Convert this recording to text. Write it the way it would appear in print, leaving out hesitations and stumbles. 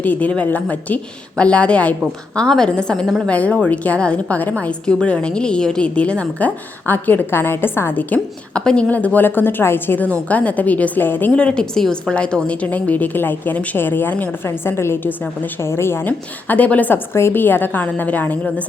രീതിയിൽ വെള്ളം വറ്റി വല്ലാതെ ആയിപ്പോവും. ആ വരുന്ന സമയം നമ്മൾ വെള്ളം ഒഴിക്കാതെ അതിന് പകരം ഐസ് ക്യൂബ് ഇടുകയാണെങ്കിൽ ഈ ഒരു രീതിയിൽ നമുക്ക് ആക്കിയെടുക്കാനായിട്ട് സാധിക്കും. അപ്പോൾ നിങ്ങൾ ഇതുപോലൊക്കെ ഒന്ന് ട്രൈ ചെയ്ത് നോക്കുക. ഇന്നത്തെ വീഡിയോസിൽ ഏതെങ്കിലും ഒരു ടിപ്സ് യൂസ്ഫുള്ളായി തോന്നിയിട്ടുണ്ടെങ്കിൽ വീഡിയോയ്ക്ക് ലൈക്ക് ചെയ്യാനും ഷെയർ ചെയ്യാനും നിങ്ങളുടെ ഫ്രണ്ട്സ് ആൻഡ് റിലേറ്റീവ്സിനൊക്കെ ഒന്ന് ഷെയർ ചെയ്യാനും, അതേപോലെ സബ്സ്ക്രൈബ് ചെയ്യാതെ കാണുന്നവരാണെങ്കിൽ ഒന്ന്